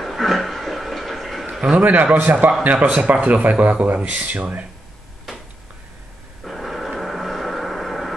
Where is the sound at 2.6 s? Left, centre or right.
Right.